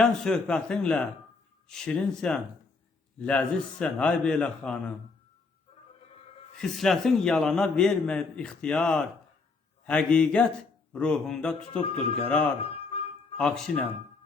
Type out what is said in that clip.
Sən söhbətinlə şirinsən, ləzizsən, ay belə xanım. Xislətin yalana verməyib ixtiyar, həqiqət ruhunda tutubdur qərar. Akşinəm.